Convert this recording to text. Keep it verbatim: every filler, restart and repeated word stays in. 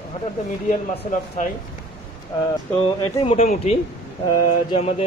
What are the medial muscle of thigh? তো এটাই মোটামুটি যে আমাদের।